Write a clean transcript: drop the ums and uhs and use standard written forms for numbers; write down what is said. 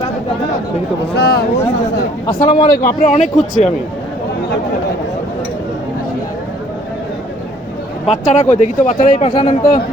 দেখি তো। আসসালামু আলাইকুম, আপনি অনেক খুঁজছি আমি। বাচ্চারা কই দেখি তো, বাচ্চারা এই পাশে আনেন তো।